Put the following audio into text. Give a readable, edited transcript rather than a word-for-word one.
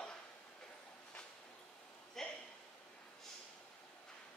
Sit.